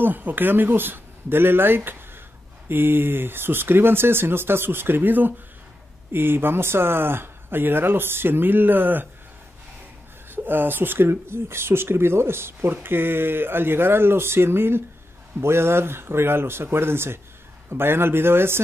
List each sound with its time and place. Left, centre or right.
0.0 s speech: right
10.3 s speech: right